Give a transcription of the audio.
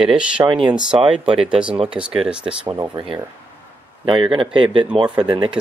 It is shiny inside, but it doesn't look as good as this one over here. Now you're going to pay a bit more for the